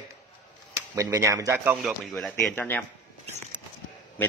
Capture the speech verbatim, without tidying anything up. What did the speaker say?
Mình về nhà mình gia công được, mình gửi lại tiền cho anh em. Mình.